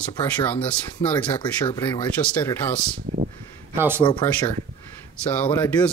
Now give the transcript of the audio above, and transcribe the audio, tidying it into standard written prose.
Some pressure on this, not exactly sure, but anyway, it's just standard house low pressure. So what I do is